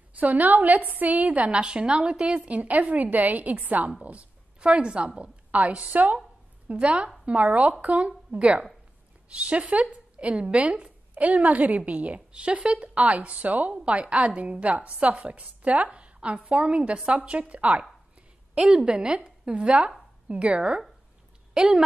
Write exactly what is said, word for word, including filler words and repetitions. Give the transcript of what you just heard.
So now let's see the nationalities in everyday examples. For example, I saw the Moroccan girl. شفت البنت المغربية. شفت I saw by adding the suffix ت and forming the subject I. البنت the girl.